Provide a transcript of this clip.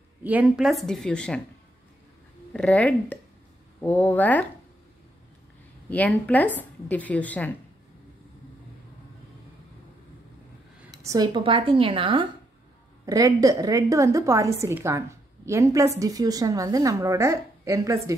N plus diffusion. Red over N plus diffusion. So இப்போ பார்த்தீங்கன்னா red வந்து polysilicon, N plus diffusion வந்து நம்மளோட N plus.